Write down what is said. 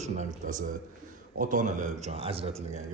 Shundan bittasi ota-onalar uchun ajratilgan.